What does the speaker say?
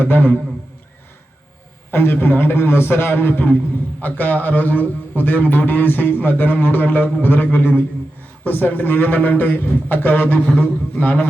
మధ్యాహ్నం అని చెప్పింది. అంటే నేను వస్తారా అని చెప్పింది. అక్క ఆ రోజు ఉదయం డ్యూటీ చేసి మధ్యాహ్నం 3 గంటలకు కుదరకు వెళ్ళింది. వస్తా అంటే నేనేమన్నంటే అక్క వద్దు ఇప్పుడు నాన్న.